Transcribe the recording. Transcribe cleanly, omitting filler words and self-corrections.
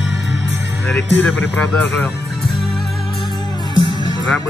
Налепили при продаже. Забыли.